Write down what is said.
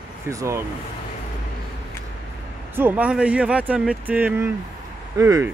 für sorgen. So, machen wir hier weiter mit dem Öl.